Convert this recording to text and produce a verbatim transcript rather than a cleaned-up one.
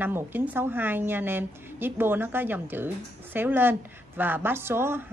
Năm một chín sáu hai nha anh em. Zippo nó có dòng chữ xéo lên và bát số.